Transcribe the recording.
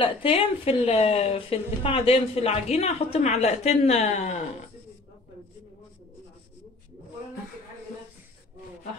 معلقتين في البتاع دي في العجينة، أحط معلقتين.